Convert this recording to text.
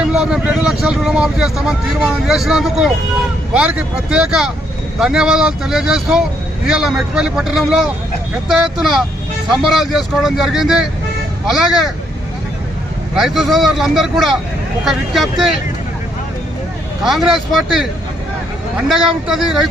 మేము 2 లక్షల రుణమాఫీ చేస్తామని తీర్మానం చేసినందుకు వారికి ప్రత్యేక ధన్యవాదాలు తెలియజేస్తూ ఇవాళ మెట్పల్లి పట్టణంలో పెద్ద ఎత్తున సంబరాలు చేసుకోవడం జరిగింది. అలాగే రైతు సోదరులందరూ కూడా ఒక విజ్ఞప్తి, కాంగ్రెస్ పార్టీ అండగా ఉంటుంది.